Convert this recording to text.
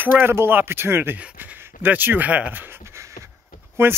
Incredible opportunity that you have. When